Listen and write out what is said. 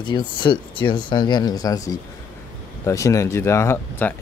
今次今3031的性能机，然后在。